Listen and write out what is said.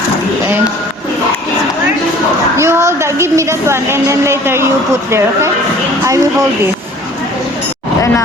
Okay. You hold that, give me that one, and then later you put there, okay? I will hold this. And